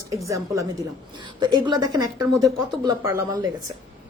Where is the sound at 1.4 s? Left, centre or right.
Centre.